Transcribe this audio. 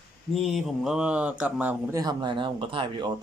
นี่ผมก็กลับมาผมไม่ได้ทำอะไรนะ ผมก็ถ่ายวิดีโอ